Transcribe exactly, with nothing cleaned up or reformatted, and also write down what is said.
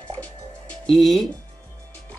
Y.